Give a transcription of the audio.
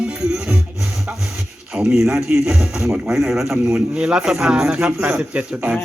เขามีหน้าที่ที่กำหนดไว้ในรัฐธรรมนูญ นี่รัฐสภานะครับ ให้ทำหน้าที่เพื่อ 87.5